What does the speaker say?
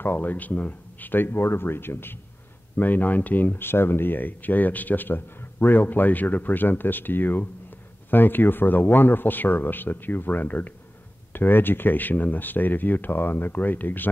Colleagues in the State Board of Regents, May 1978. Jay, it's just a real pleasure to present this to you. Thank you for the wonderful service that you've rendered to education in the state of Utah and the great example.